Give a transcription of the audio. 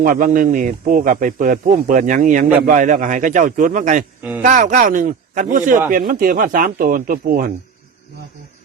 งวดบางหนึ่งนี่ปู่ก็ไปเปิดพุ่มเปิดหยังอิหยังเรียบร้อยแล้วก็ให้เขาเจ้าจุดมันไง991กันผู้ซื้อเปลี่ยนมันถือว่าสามตัวตัวปูหั่น